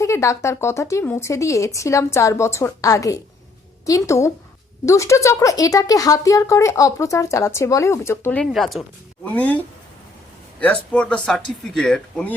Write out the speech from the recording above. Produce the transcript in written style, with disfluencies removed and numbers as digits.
থেকে ডাক্তার কথাটি মুছে দিয়ে ছিলাম 4 বছর আগে, কিন্তু দুষ্টচক্র এটাকে হাতিয়ার করে অপপ্রচার চালাচ্ছে বলে অভিযোগ তোলেন রাজুল। উনি as per the certificate উনি।